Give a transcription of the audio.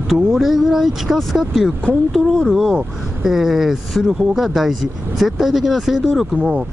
どれぐらい効かすかっていうコントロールを、する方が大事。絶対的な制動力も。